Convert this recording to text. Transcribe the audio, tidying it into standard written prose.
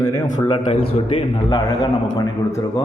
வரையும் ஃபுல்லாக டைல்ஸ் ஒட்டி நல்லா அழகாக நம்ம பண்ணி கொடுத்துருக்கோம்.